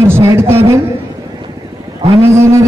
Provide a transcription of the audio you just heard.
Side ताबेन आना जाना।